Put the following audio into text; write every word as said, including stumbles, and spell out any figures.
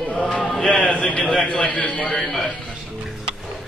Yes, it conducts electricity very much.